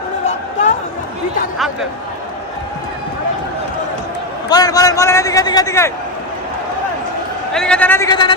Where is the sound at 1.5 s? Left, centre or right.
Centre.